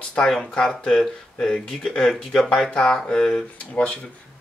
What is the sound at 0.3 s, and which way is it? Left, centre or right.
Speech, centre.